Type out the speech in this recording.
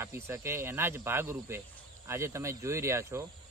આપી શકે. એના જ ભાગરૂપે આજે તમે જોઈ રહ્યા છો.